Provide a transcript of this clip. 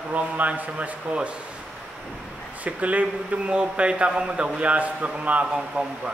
Kupwuromwi Maing Semes Koht. Se kelehpwkidi mwohn peidakomwi de wiahs peki mahk ong komwi pwe